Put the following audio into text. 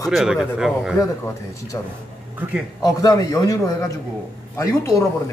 뿌려야 되겠어요. 그래야 될 것 같아 진짜로. 그렇게. 그 다음에 연유로 해가지고. 아, 이것도 얼어버렸네.